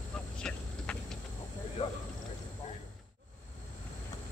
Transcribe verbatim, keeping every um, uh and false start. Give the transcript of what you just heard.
Oh, shit. Okay, good.